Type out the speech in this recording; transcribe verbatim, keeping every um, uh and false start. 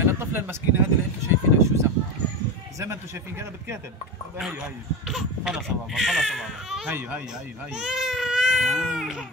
يعني الطفلة المسكينة هذه اللي أنتم شايفينها شو ذنبها؟ زي ما أنتم شايفين قاعدة بتكاتل. هيو هيو، خلص يا بابا، خلص يا بابا، هيو هيو هيو هيو. آه.